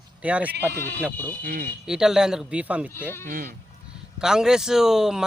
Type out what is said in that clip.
TRS party పుట్టినప్పుడు Etela రాజేందర్కు B Pharm ఇస్తే కాంగ్రెస్.